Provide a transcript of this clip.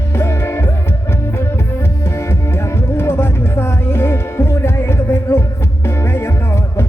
อยากรู้ว่าบ้านอยู่ไส ผู้ใดก็เป็นลูกแม่ยังนอนบน